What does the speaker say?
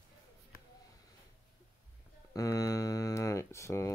Alright, so.